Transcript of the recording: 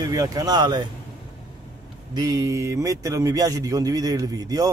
Iscrivervi al canale, di mettere un mi piace, di condividere il video.